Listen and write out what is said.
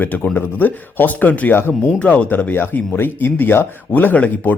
பெற்றுக் கொண்டிருந்தது. ஹோஸ்ட் கண்ட்ரியாக மூன்றாவது தடவையாக இம்முறை இந்தியா உலக அழகி.